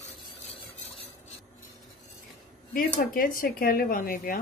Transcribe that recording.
1 paket şekerli vanilya.